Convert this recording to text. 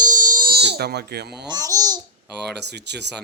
ఈ చిట్టమ్మకేమో వాడ స్విచ్చెస్.